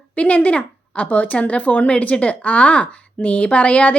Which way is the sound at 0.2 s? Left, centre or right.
Left.